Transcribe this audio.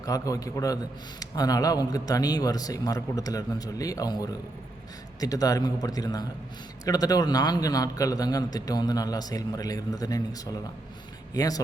காக்க வைக்கக்கூடாது. அதனால் அவங்களுக்கு தனி வரிசை மரக்கூட்டத்தில் இருந்துன்னு சொல்லி அவங்க ஒரு திட்டத்தை அறிமுகப்படுத்தியிருந்தாங்க. கிட்டத்தட்ட ஒரு 4 நாட்கள் தாங்க அந்த திட்டம் வந்து நல்லா செயல்முறையில் இருந்ததுன்னே நீங்கள் சொல்லலாம். ஏன்?